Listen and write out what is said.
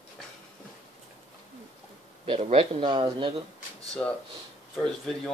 Better recognize, nigga. What's up? First video.